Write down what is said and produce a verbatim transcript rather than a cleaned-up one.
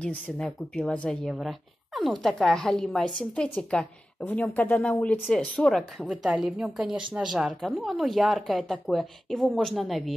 Единственное, купила за евро. Оно такая голимая синтетика. В нем, когда на улице сорок в Италии, в нем, конечно, жарко. Ну, оно яркое такое, его можно навесить.